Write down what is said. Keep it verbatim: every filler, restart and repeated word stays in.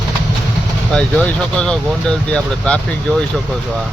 ભાઈ, જોઈ શકો છો, ગોંડલથી આપણે ટ્રાફિક જોઈ શકો છો આ.